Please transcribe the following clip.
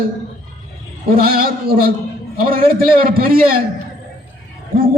அவர்களிடத்திலே ஒரு பெரிய.